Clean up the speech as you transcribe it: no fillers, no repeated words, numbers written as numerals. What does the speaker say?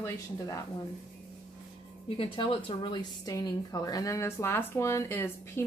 Relation to that one. You can tell it's a really staining color. And then this last one is P.